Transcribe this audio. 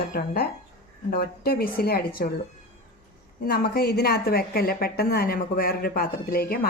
ണ്ട് ഒറ്റ വിസിലേ അടിച്ചുള്ളൂ. ഇനി നമുക്ക് ഇതിനകത്ത് വെക്കല്ലേ, പെട്ടെന്ന് തന്നെ നമുക്ക് വേറൊരു പാത്രത്തിലേക്ക്.